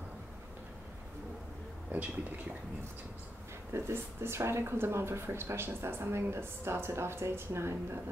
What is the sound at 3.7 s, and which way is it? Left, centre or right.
Speech, right.